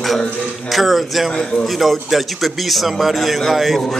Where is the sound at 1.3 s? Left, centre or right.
Centre.